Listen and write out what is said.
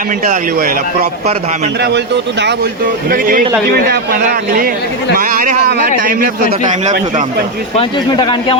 मिनिटं लागली वयाला, प्रॉपर 10 मिनिटं. बोलतो तू, 10 बोलतो. तुला किती मिनिटं लागली? मिनिटं 15 लागली. अरे हा, माझा टाइम लॅप्स होता, टाइम लॅप्स होता आमचा. 25 मिनिटं, कारण की.